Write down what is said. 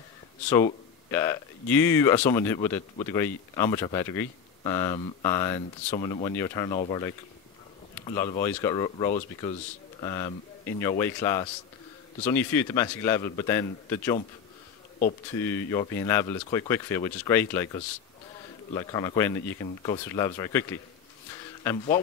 So you are someone with a great amateur pedigree, and someone when your turnover, like a lot of eyes got rose because in your weight class, there's only a few at domestic level, but then the jump up to European level is quite quick for you, which is great, like, because like Conor Quinn, you can go through the levels very quickly. And what